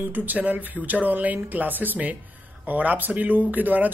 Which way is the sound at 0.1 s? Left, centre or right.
Right.